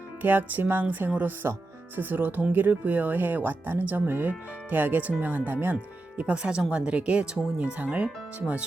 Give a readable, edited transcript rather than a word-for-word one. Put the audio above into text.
대학 지망생으로서 스스로 동기를 부여해 왔다는 점을 대학에 증명한다면 입학사정관들에게 좋은 인상을 심어줄.